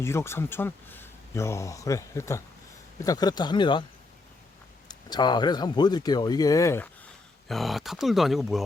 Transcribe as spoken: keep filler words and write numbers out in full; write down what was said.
일억 삼천? 야, 그래. 일단 일단 그렇다 합니다. 자, 그래서 한번 보여드릴게요. 이게 야, 탑돌도 아니고 뭐야.